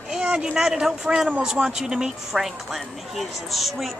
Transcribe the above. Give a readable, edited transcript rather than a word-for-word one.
And United Hope for Animals wants you to meet Franklin. He's a sweet